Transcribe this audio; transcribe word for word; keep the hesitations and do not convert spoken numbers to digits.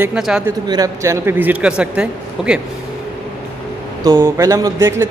देखना चाहते हैं तो मेरा चैनल पे विजिट कर सकते हैं। ओके, तो पहले हम लोग देख लेते।